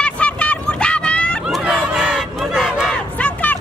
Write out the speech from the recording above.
सरकार मुर्दाबाद, मुर्दाबाद, मुर्दाबाद।